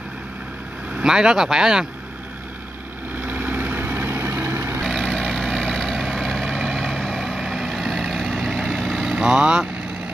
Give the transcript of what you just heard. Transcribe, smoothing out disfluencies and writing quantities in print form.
Máy rất là khỏe nha. Đó.